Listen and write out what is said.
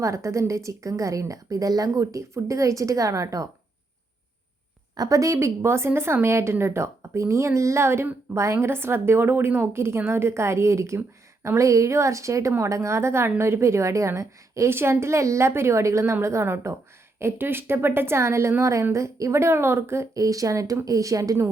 വറുത്തതുണ്ട്, chicken കറിയുണ്ട്. അപ്പോൾ ഇതെല്ലാം കൂട്ടി ഫുഡ് കഴിച്ചിട്ട് കാണാം കേട്ടോ. അപ്പോൾ ഇത് ഈ ബിഗ് ബോസിന്റെ സമയമായിട്ടുണ്ട് കേട്ടോ. അപ്പോൾ ഇനി എല്ലാവരും ഭയങ്കര ശ്രദ്ധയോടുകൂടി നോക്കിയിരിക്കുന്ന ഒരു കാര്യമായിരിക്കും. നമ്മൾ 7 വർഷമായിട്ട് മുടങ്ങാതെ കാണുന്ന ഒരു പരിപാടിയാണ്. ഏഷ്യാനെറ്റിലെ എല്ലാ പരിപാടികളും നമ്മൾ കാണും കേട്ടോ. ഏറ്റവും ഇഷ്ടപ്പെട്ട ചാനൽ എന്ന് പറയുന്നത് ഇവിടെയുള്ളവർക്ക് ഏഷ്യാനെറ്റും ഏഷ്യാനെറ്റ്.